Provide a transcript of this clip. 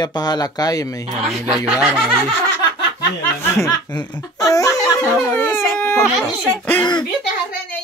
A pasar la calle, me dijeron, y le ayudaron allí. ¿Cómo dice? ¿Cómo dice? ¿Viste a René?